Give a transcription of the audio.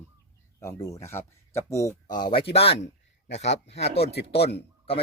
ลองดูนะครับ จะปลูกไว้ที่บ้านนะครับ5ต้น10ต้นก็ไม่